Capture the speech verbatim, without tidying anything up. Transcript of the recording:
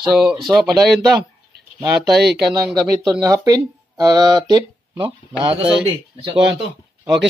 So so padayon ta. Natay kanang gamiton nga hapin, uh, tip, no? Natay Saudi. Kuan. To. Okay.